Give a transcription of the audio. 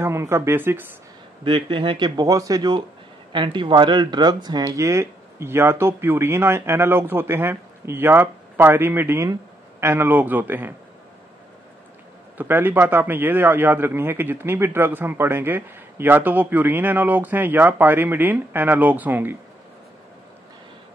हम उनका बेसिक्स देखते हैं कि बहुत से जो एंटीवायरल ड्रग्स हैं ये या तो प्यूरिन एनालॉग्स होते हैं या पायरिमिडीन एनालॉग्स होते हैं। तो पहली बात आपने ये याद रखनी है कि जितनी भी ड्रग्स हम पढ़ेंगे या तो वो प्यूरिन एनालॉग्स हैं या पायरिमिडीन एनालॉग्स होंगी।